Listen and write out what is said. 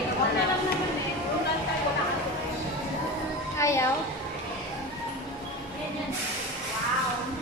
Ayaw?